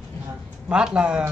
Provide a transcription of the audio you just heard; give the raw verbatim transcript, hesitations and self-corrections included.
Bát là.